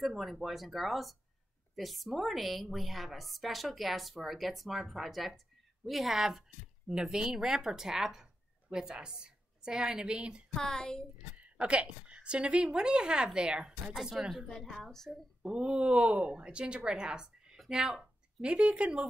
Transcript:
Good morning, boys and girls. This morning, we have a special guest for our Get Smart project. We have Naveen Rampertap with us. Say hi, Naveen. Hi. Okay, so Naveen, what do you have there? I just a gingerbread house. Ooh, a gingerbread house. Now, maybe you can move